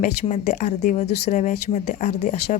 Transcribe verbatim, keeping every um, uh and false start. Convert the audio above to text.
बॅचमध्ये अर्धी व दुसऱ्या बॅचमध्ये अर्धी अशा.